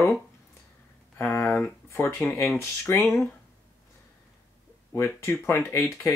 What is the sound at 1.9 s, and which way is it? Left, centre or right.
Speech, left.